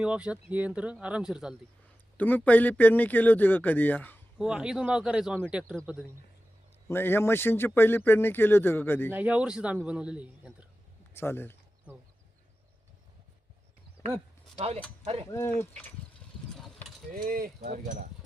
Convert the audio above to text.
वापशात हे यंत्र आरामशीर चालते. तुम्ही पहिली पेरणी केली होती का कधी या? हो, इथून माग करायचो आम्ही ट्रॅक्टर पद्धतीने. नाही, ह्या मशीनची पहिली पेरणी केली होती का कधी? नाही, ह्या वर्षीच आम्ही बनवलेले हे यंत्र. चालेल. हो.